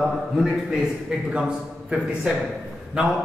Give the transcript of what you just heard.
unit place, it becomes 57. Now